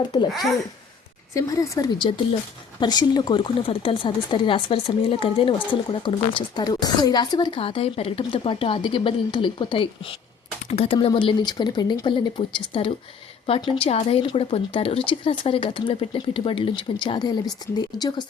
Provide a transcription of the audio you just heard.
లక్ష్యాలు. సింహరాశి వారి విద్యార్థుల్లో పరీక్షల్లో కోరుకున్న ఫలితాలు సాధిస్తారు. ఈ రాశి వారి సమయంలో ఖరీదైన వస్తువులు కూడా కొనుగోలు చేస్తారు. ఈ రాశి వారికి ఆదాయం పెరగడంతో పాటు ఆర్థిక ఇబ్బందులను తొలగిపోతాయి. గతంలో మొదలు నిలిచిపోయిన పెండింగ్ పనులన్నీ పూర్తి చేస్తారు. వాటి నుంచి ఆదాయాన్ని కూడా పొందుతారు. వృశ్చిక రాశి వారి గతంలో పెట్టిన పెట్టుబడుల నుంచి మంచి ఆదాయం లభిస్తుంది. ఉద్యోగ.